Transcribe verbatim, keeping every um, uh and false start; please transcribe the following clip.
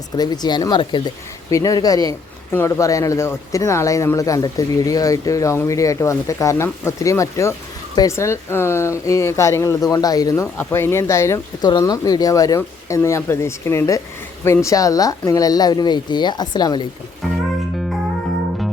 Subscribe ചെയ്യാനും മറക്കരുത്. പിന്നെ ഒരു കാര്യം നിങ്ങളോട് പറയാനുള്ളത്, ഒത്തിരി നാളായി നമ്മൾ കണ്ടിട്ട് വീഡിയോ ആയിട്ട്, ലോങ് വീഡിയോ ആയിട്ട് വന്നിട്ട്. കാരണം ഒത്തിരി മറ്റു പേഴ്സണൽ ഈ കാര്യങ്ങളുള്ളത് കൊണ്ടായിരുന്നു. അപ്പോൾ ഇനി എന്തായാലും തുടർന്നും വീഡിയോ വരും എന്ന് ഞാൻ പ്രതീക്ഷിക്കുന്നുണ്ട്. അപ്പോൾ ഇൻഷാ അല്ലാ നിങ്ങളെല്ലാവരും വെയിറ്റ് ചെയ്യുക. അസ്സലാമു അലൈക്കും.